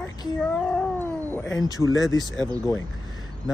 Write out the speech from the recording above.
And to let this ever going.